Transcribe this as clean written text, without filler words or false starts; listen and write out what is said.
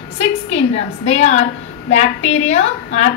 Six kingdoms. They are bacteria,